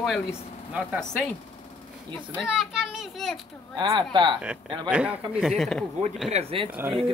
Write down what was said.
Elis, nota 100? Isso, né? Uma camiseta. Ah, tá. Ela vai dar uma camiseta pro vô de presente de